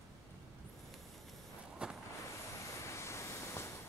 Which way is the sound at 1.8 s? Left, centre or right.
Centre.